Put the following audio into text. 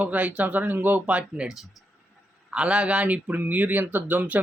ఒక 5 సంవత్సరాలు ఇంకొక పార్టీ నడిచింది. అలాగాని ఇప్పుడు మీరు ఇంత ధ్వంసం.